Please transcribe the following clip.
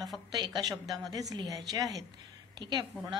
फक्त एका शब्दामध्येच लिहायचे आहेत. ठीक आहे, पूर्ण.